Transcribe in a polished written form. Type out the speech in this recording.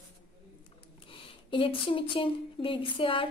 İletişim için bilgisayar.